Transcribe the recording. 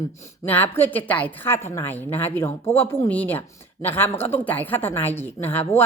นะเพื่อจะจ่ายค่าทนายนะคะพี่น้องเพราะว่าพรุ่งนี้เนี่ยนะคะ มันก็ต้องจ่ายค่าทนายอีกนะคะเพราะว่า